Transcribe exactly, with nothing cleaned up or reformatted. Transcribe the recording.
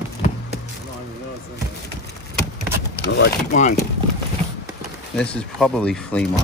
No, I keep mine. This is probably flea market.